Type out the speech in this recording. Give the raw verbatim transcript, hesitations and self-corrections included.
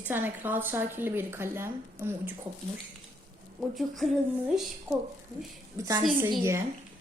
Bir tane Kral Şakirli bir kalem ama ucu kopmuş. Ucu kırılmış, kopmuş. Bir tane Silgi. silgi.